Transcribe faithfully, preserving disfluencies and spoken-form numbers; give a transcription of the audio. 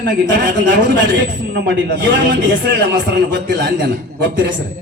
ತಡಿ, ಅದನ್ನ ಹಾಕೋದು ಬ್ಯಾಡ್ರಿ. ಮಾಡಿಲ್ಲ. ಏಳು ಮಂದಿ ಹೆಸರಿಲ್ಲ ಮಾಸ್ತರನ್ನ ಗೊತ್ತಿಲ್ಲ ಅಂದ್ಯಾನ. ಗೊತ್ತಿರ ಹೆಸರು?